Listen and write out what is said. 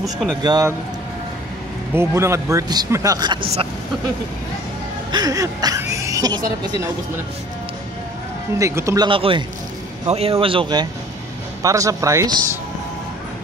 Ubus ko na, gag. Bobo ng advertisement nakasa. So, masarap kasi naubos mo na. Hindi, gutom lang ako eh. Oh, it was okay. Para sa price,